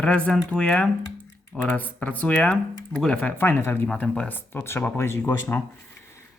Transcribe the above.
Prezentuje oraz pracuje. W ogóle fajne felgi ma ten pojazd, to trzeba powiedzieć głośno.